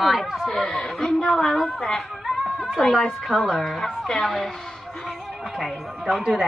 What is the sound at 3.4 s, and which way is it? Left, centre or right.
Speech, centre.